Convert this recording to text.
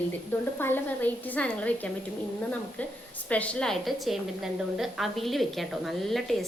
ഇതുകൊണ്ട് പല വെറൈറ്റി സാധനങ്ങൾ വെക്കാൻ പറ്റും. ഇന്ന് നമുക്ക് സ്പെഷ്യലായിട്ട് ചേമ്പിൻ തണ്ട് കൊണ്ട് അവിയൽ വെക്കാം കേട്ടോ. നല്ല ടേസ്റ്റ്.